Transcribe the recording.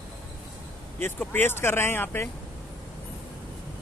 ये इसको पेस्ट कर रहे हैं यहाँ पे।